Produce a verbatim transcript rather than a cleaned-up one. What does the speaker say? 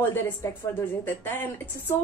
All the respect for Durjoy Datta, and it's so.